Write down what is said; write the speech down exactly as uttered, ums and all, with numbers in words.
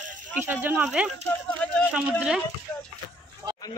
বিসর্জন হবে সমুদ্রে।